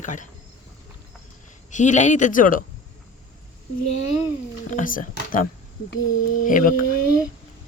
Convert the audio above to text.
काढ. ही लाईन इथं जोडो. असं थांब. हे बघ.